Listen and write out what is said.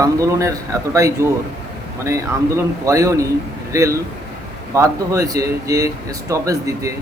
আন্দোলনের এতটাই জোর, মানে আন্দোলন করেও নি, রেল বাধ্য হয়েছে যে স্টপেজ দিতে।